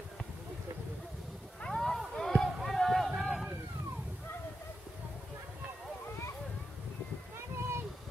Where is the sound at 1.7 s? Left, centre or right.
Centre.